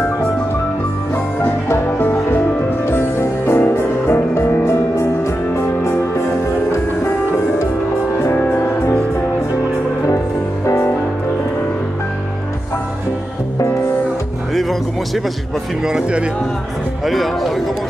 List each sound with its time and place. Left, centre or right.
1.4 s music: left
4.6 s music: left
8.4 s music: left
10.6 s music: left
14.5 s music: centre
15.8 s speech: centre
17.0 s speech: centre